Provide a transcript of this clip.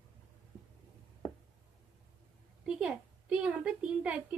ठीक है, तो यहाँ पे तीन टाइप के।